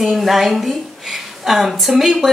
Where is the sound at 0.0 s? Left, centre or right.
Centre.